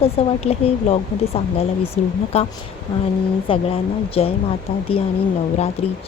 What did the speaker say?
कसं वाटलं हे व्लॉगमध्ये सांगायला विसरू नका. आणि सगळ्यांना जय माता दी आणि नवरात्रीच्या.